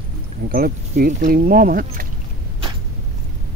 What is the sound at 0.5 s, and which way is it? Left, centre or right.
Speech, right.